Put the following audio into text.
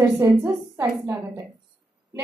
Cells ಸಾಯಿಸಲಾಗುತ್ತೆ.